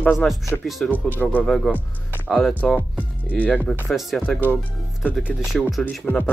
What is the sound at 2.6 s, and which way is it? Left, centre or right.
Speech, left.